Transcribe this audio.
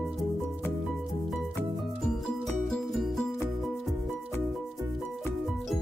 (no speech)